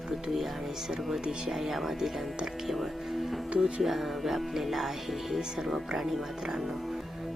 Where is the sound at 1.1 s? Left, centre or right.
Centre.